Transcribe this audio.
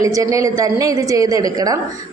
വെളിച്ചെണ്ണയിൽ തന്നെ ഇത് ചെയ്തെടുക്കണം.